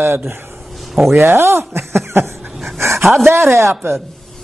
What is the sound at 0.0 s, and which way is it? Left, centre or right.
A woman's voice, right.